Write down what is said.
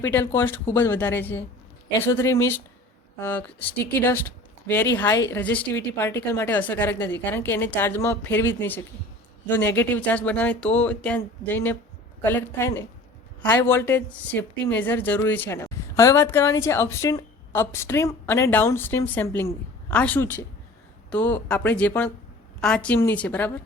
Capital cost ખૂબ જ વધારે છે. SO3 mist, sticky dust, very high resistivity particle માટે અસરકારક નથી, કારણ કે એને ચાર્જમાં ફેરવી જ નહીં શકે. જો નેગેટિવ ચાર્જ બનાવે તો ત્યાં જઈને કલેક્ટ થાય ને. High voltage safety measure જરૂરી છે આના. હવે વાત કરવાની છે અપસ્ટ્રીમ અને ડાઉનસ્ટ્રીમ સેમ્પલિંગની. આ શું છે? તો આપણે જે પણ આ ચીમની છે, બરાબર?